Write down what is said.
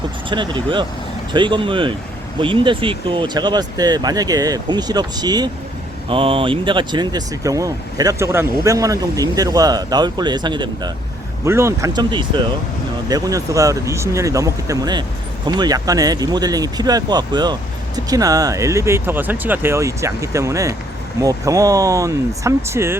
추천해 드리고요. 저희 건물 뭐 임대 수익도 제가 봤을 때 만약에 공실 없이 임대가 진행됐을 경우 대략적으로 한 500만 원 정도 임대료가 나올 걸로 예상이 됩니다. 물론 단점도 있어요. 내구연수가 그래도 20년이 넘었기 때문에 건물 약간의 리모델링이 필요할 것 같고요. 특히나 엘리베이터가 설치가 되어 있지 않기 때문에 뭐 병원 3층